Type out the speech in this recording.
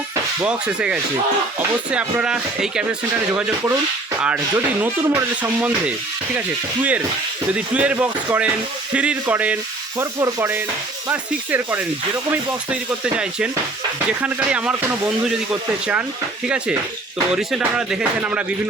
Box এসে গেছে। অবশ্যই আপনারা এই ক্যাসেট সেন্টারে যোগাযোগ করুন। আর যদি নতুন মডেলের সম্বন্ধে, ঠিক আছে, যদি টুয়ের বক্স করেন, থ্রির করেন, 4 4 করেন বা সিক্সের করেন, যেরকমই বক্স তৈরি করতে চাইছেন, যেখানকারই আমার কোনো বন্ধু যদি করতে চান, ঠিক আছে, তো রিসেন্ট আপনারা দেখেছেন আমরা বিভিন্ন।